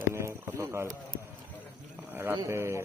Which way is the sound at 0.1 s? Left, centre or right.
Right.